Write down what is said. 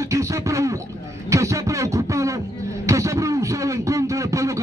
Que se ha preocupado, que se ha pronunciado en contra del pueblo.